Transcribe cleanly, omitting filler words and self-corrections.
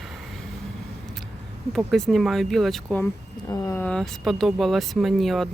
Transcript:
Поки знімаю білочку, сподобалась мені.